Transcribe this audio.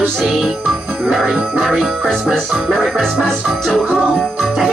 See. Merry, Merry Christmas, Merry Christmas to who?